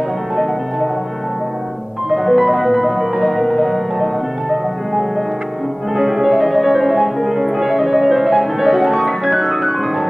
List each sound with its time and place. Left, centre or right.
2.0 s music: centre